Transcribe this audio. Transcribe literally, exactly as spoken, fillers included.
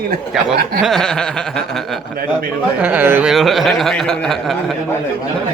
จับผม ได้ทุกเมนูเลย เออไม่รู้ ได้ทุกเมนูเลยมาเลยมาเลย.